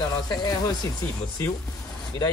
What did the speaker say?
Nó sẽ hơi xỉn xỉn một xíu. Vì đây.